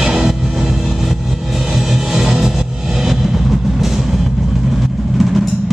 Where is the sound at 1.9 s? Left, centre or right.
Centre.